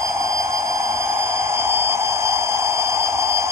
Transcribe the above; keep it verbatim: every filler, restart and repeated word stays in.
(no speech)